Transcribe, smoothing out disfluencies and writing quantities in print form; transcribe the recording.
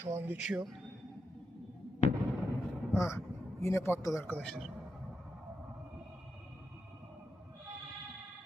Şu an geçiyor. Ha, yine patladı arkadaşlar.